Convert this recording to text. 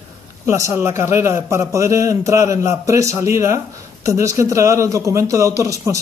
La carrera, para poder entrar en la presalida, tendréis que entregar el documento de autorresponsabilidad.